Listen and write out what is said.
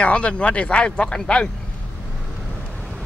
125 fucking pounds.